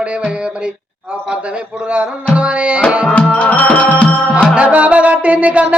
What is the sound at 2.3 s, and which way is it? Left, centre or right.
Music, right.